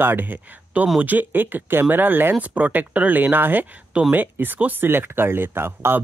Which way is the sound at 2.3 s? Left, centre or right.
Right.